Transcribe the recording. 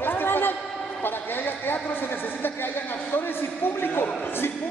Para que haya teatro se necesita que hayan actores y público. Sin